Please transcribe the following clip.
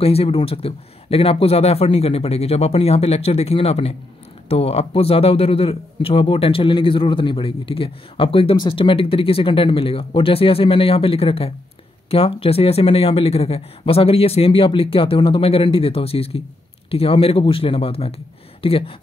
कहीं से भी ढूंढ सकते हो, लेकिन आपको ज़्यादा एफर्ट नहीं करनी पड़ेगी। जब अपन यहाँ पे लेक्चर देखेंगे ना अपने, तो आपको ज़्यादा उधर उधर जो है वो टेंशन लेने की ज़रूरत नहीं पड़ेगी, ठीक है। आपको एकदम सिस्टमेटिक तरीके से कंटेंट मिलेगा। और जैसे जैसे मैंने यहाँ पे लिख रखा है, क्या जैसे जैसे मैंने यहाँ पे लिख रखा है, बस अगर ये सेम भी आप लिख के आते हो ना तो मैं गारंटी देता हूँ उस चीज़ की, ठीक है। आप मेरे को पूछ लेना बाद में आके, ठीक है।